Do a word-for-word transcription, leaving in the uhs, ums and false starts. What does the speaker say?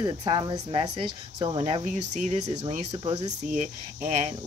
Is a timeless message, so whenever you see this is when you're supposed to see it. And